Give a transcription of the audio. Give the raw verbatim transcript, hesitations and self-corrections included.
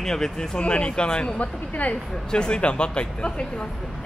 には別にそんなに行かないの？もう全く行ってないです。春水堂ばっか行ってんの？ばっか行ってます。